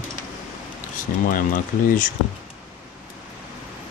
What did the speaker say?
Снимаем наклеечку.